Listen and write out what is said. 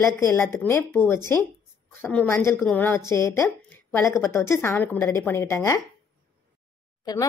விளக்கு எல்லாத்துக்குமே பூ வச்சு மஞ்சள் குங்குமம்லாம் வச்சுட்டு விளக்கு பற்ற வச்சு சாமி கும்பிட ரெடி பண்ணிக்கிட்டாங்க. அப்புறமா.